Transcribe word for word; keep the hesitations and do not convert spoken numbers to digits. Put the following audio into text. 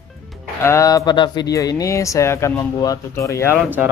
Uh, pada video ini saya akan membuat tutorial cara